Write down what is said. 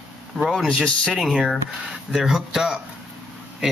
Rodin is just sitting here. They're hooked up.